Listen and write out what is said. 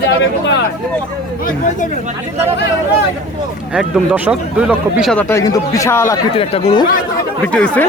একদম দর্শক, 2,20,000 টাকায় কিন্তু বিশাল আকৃতির একটা গরু বিক্রি হয়েছে।